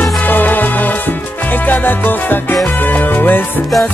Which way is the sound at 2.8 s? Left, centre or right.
Left.